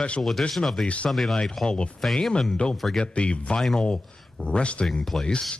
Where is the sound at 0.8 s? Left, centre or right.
Left.